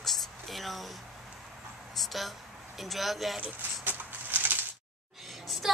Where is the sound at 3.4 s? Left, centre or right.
Right.